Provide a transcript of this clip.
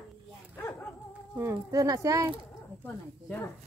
Tu anak sia?